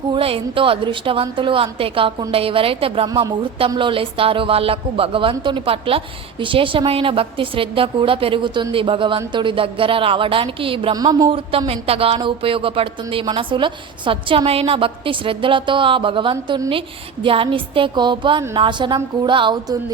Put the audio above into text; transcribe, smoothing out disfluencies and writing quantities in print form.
కూడా ఎంతో అదృష్టవంతులు. అంతేకాకుండా ఎవరైతే బ్రహ్మ ముహూర్తంలో లేస్తారో వాళ్లకు భగవంతుని పట్ల విశేషమైన భక్తి శ్రద్ధ కూడా పెరుగుతుంది. భగవంతుడి దగ్గర రావడానికి ఈ బ్రహ్మ ముహూర్తం ఎంతగానో ఉపయోగపడుతుంది. మనసులో స్వచ్ఛమైన భక్తి శ్రద్ధలతో ఆ భగవంతుణ్ణి ధ్యానిస్తే కోప నాశనం కూడా అవుతుంది.